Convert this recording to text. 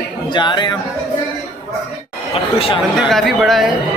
जा रहे हैं हम। मंदिर काफ़ी बड़ा है।